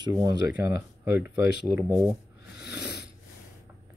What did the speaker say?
The ones that kind of hug the face a little more.